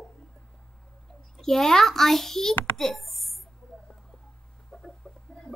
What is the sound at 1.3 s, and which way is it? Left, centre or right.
A child's voice, centre.